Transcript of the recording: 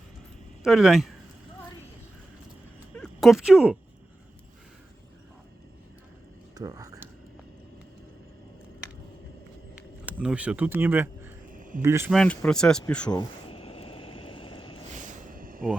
Добрий день. Коптю. Так. Ну все, тут ніби більш-менш процес пішов. О.